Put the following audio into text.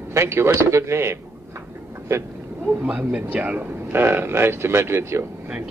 Thank you. What's your good name? Mohammed Jallow. Ah, nice to meet with you. Thank.